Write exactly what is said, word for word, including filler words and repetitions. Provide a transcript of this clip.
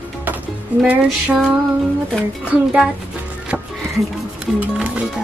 Meron siyang, what are that? Hindi na makita.